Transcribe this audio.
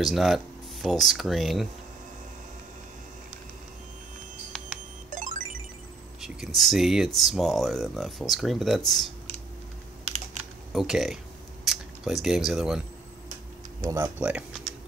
Is not full screen. As you can see, it's smaller than the full screen, but that's okay. Plays games, the other one will not play.